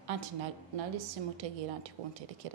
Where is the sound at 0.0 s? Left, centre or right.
Right.